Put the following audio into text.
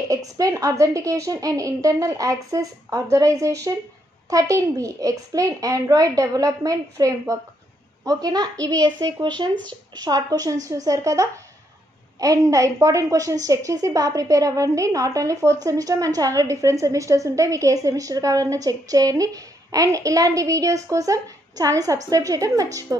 Explain authentication and internal access authorization. 13B, explain Android development framework. ఓకేనా? ఇవి SA questions, short questions చూసారు కదా. And important questions check చేసి బాగా prepare అవ్వండి. Not only fourth semester, మన ఛానల్లో డిఫరెంట్ సెమిస్టర్స్ ఉంటాయి. మీకు ఏ సెమిస్టర్ కావాలన్నా చెక్ చేయండి. అండ్ ఇలాంటి వీడియోస్ కోసం ఛానల్ సబ్స్క్రైబ్ చేయడం మర్చిపో.